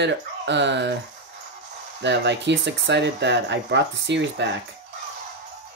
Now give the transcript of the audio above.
That like he's excited that I brought the series back.